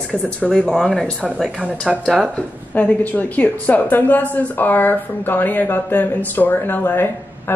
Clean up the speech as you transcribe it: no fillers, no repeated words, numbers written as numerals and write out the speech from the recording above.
Because it's really long and I just have it like kind of tucked up, and I think it's really cute. So sunglasses are from Ganni. I got them in store in LA. I